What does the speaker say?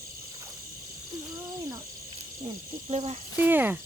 เอ้ยเนาะเนียนติ๊กเลยว่ะ เตี้ย